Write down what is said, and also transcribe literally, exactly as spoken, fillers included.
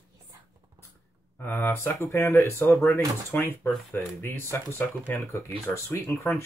Uh, Saku Panda is celebrating his twentieth birthday. These Saku Saku Panda cookies are sweet and crunchy.